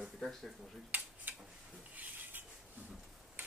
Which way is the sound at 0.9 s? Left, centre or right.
Right.